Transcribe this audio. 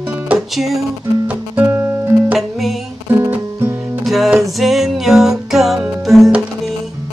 But you and me, 'cause in your company.